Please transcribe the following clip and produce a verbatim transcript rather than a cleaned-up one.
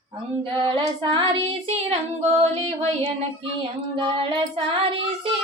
ಅಂಗಳ ಸಾರಿಸಿ ರಂಗೋಲಿ ಹೊಯ್ಯನಕ್ಕಿ, ಅಂಗಳ ಸಾರಿಸಿ.